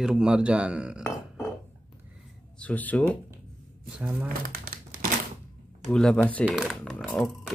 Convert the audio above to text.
Sirup marjan, susu sama gula pasir. Oke.